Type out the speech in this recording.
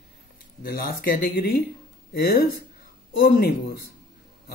The last category is omnivores.